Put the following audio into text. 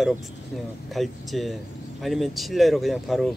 갈지 아니면 칠레로 그냥 바로.